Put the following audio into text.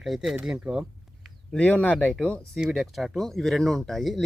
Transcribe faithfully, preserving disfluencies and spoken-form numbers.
అయితే దీంట్లో లియోనార్డైటు, seaweed extract ఇవి రెండు ఉంటాయి.